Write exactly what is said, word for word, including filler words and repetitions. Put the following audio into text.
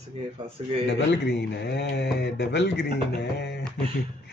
गए, फंस गए। डबल ग्रीन है, डबल ग्रीन है।